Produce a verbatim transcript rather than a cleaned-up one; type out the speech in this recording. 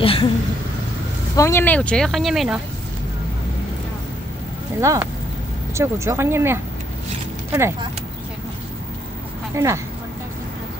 Con nhà mẹ của chị không nhà mẹ nó. Lo, cho của chú con nhà mẹ. Thôi này. Đây nè.